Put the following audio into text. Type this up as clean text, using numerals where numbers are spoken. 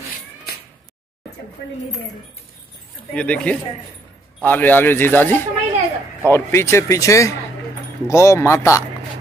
ये देखिए आगे आगे जीजाजी और पीछे पीछे गौ माता।